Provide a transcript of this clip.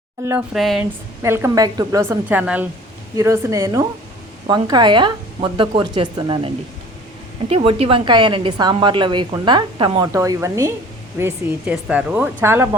Hello friends, welcome back to Blossom channel. ఈరోజు నేను వంకాయ ముద్దకూర చేస్తున్నానండి. అంటే ఒట్టి వంకాయనండి, సాంబార్లో వేయకుండా టమోటో ఇవన్నీ వేసి చేస్తారు. చాలా.